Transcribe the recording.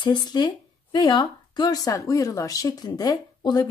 Sesli veya görsel uyarılar şeklinde olabilir.